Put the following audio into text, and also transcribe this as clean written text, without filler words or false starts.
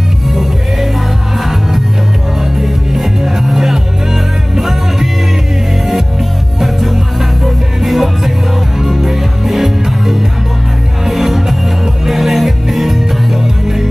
Kowe malah. Ya ngerem lagi. Percuma tak gondeli wong sing ora duwe ati. Aku ra mbok hargai utang mbok deleh ngendi.